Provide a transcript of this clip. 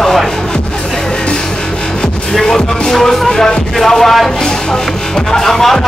Lawan. Dia tembus, kreatif lawan. Menahan amarah.